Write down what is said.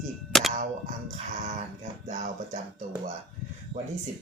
จิกดาวอังคารครับดาวประจำตัว วันที่